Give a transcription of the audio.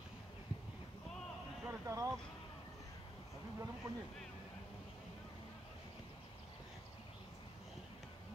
Ntwari Taraf, Avivu yandi mukonye.